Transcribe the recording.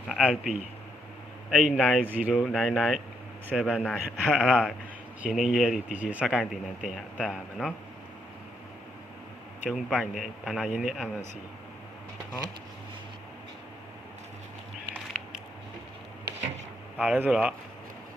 LP 8909979အဲ့ဒါရင်းနေရဲတွေဒီကြီးစက္ကန့်တင်နေတင်ရအတက်ရမယ်နော်ကျုံပိုက်နေဘဏ္ဍာရင်းနေ MNC နော်။ဘာလဲဆိုတော့။